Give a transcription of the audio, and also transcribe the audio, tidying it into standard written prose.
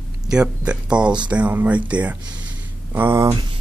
Yep, that falls down right there.